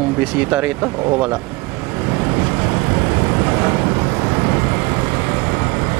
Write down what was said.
Bisita rito o wala?